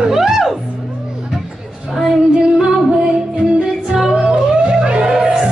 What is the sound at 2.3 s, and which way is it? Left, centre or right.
Music, centre.